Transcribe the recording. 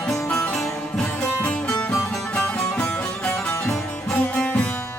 (no speech)